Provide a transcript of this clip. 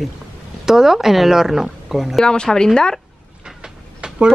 Todo en el horno. Y vamos a brindar.